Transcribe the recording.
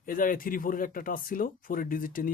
এই জায়গায় 3 4-এর একটা টাচ ছিল, 4-এর ডিজিটটা নিয়ে।